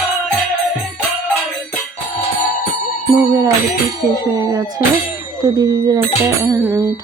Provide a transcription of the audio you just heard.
ভোগের আরতি শেষ হয়ে গেছে। তো দিদিদের একটা।